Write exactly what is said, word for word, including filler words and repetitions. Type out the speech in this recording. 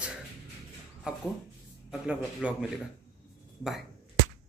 आपको अगला व्लॉग मिलेगा। बाय।